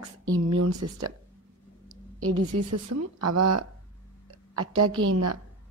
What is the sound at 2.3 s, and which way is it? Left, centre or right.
A woman's voice, right.